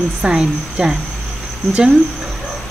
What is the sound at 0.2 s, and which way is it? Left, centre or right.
Speech, centre.